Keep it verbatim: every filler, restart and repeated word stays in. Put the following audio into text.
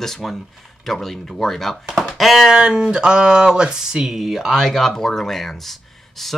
This one, don't really need to worry about. And, uh, let's see, I got Borderlands. So.